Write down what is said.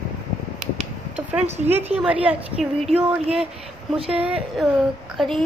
तो फ्रेंड्स ये थी हमारी आज की वीडियो और ये मुझे करीब।